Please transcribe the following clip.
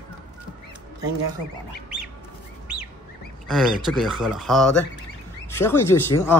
他应该喝饱了。哎，这个也喝了，好的，学会就行啊。